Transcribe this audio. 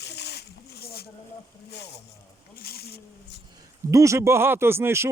Зрізана деревина стрільована. Коли буде Дуже багато знайшов.